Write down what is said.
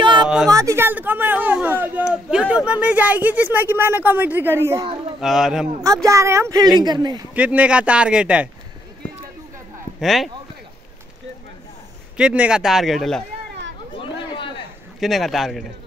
आपको बहुत ही जल्द यूट्यूब में मिल जाएगी, जिसमें कि मैंने कमेंट्री करी है। और हम अब जा रहे हैं हम फील्डिंग करने। कितने का टारगेट है? हैं? कितने का टारगेट है? कितने का टारगेट है?